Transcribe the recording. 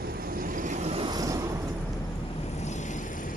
(no speech)